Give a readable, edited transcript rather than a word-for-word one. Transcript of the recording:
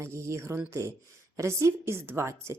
її ґрунти разів із 20.